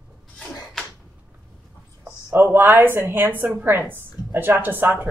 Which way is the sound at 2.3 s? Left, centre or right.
Right.